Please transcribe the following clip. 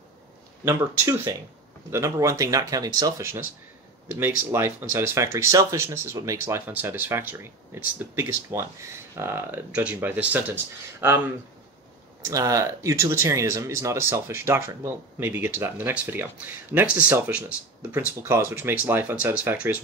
Number two thing, the number one thing not counting selfishness, that makes life unsatisfactory. Selfishness is what makes life unsatisfactory. It's the biggest one, judging by this sentence. Utilitarianism is not a selfish doctrine. We'll maybe get to that in the next video. Next is selfishness, the principal cause which makes life unsatisfactory as